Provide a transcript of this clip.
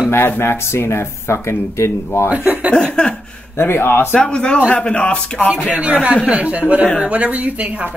Mad Max scene I fucking didn't watch. That'd be awesome. That all happened off Keep it in your camera. imagination. Whatever you think happened.